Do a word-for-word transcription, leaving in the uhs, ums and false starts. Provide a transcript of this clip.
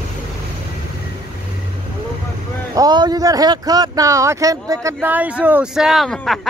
Hello, my friend. Oh, you got haircut now. I can't recognize you, Sam.